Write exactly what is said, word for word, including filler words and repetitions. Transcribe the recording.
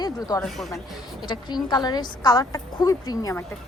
দ্রুত অর্ডার করবেন। এটা ক্রিম কালারের, কালারটা খুবই প্রিমিয়াম একটা।